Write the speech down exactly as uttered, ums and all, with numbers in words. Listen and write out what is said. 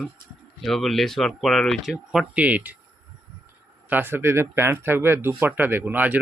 এভাবে less work করা রয়েছে, ফর্টি এইট। তার সাথে এদের প্যান্ট থাকবে। আর দুপাট্টা দেখুন, আজ।